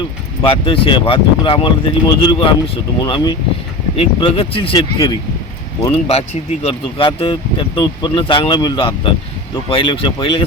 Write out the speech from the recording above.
भातशी आहे, भात विकून आम्हाला त्याची मजुरी पण आम्हीच होतो. म्हणून आम्ही एक प्रगतशील शेतकरी म्हणून भात शेती करतो. का तर त्यातनं उत्पन्न चांगला मिळतो आता जो पहिल्यापेक्षा. पहिले.